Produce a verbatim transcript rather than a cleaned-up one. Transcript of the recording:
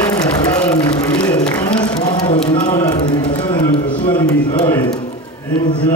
La palabra de nuestro líder de zonas. Vamos a continuar con la presentación de nuestros subadministradores. Tenemos al señor